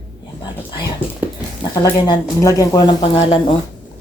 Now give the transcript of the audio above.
Ayan, balot tayo. Nakalagay na, nilagyan ko na ng pangalan, oh.